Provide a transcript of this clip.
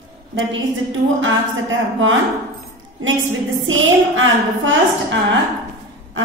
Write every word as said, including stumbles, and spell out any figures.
That is the two arcs that I have gone. Next, with the same arc, the first arc,